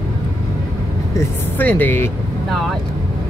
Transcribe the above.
Cindy. Not.